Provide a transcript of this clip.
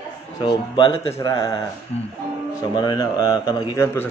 So balik ta sir. So mano na kanang gikan po sa.